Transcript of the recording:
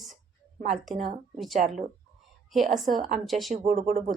मालतीनं विचारलं. हे असं आमच्याशी गोड गोड.